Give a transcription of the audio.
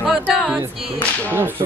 Отонский.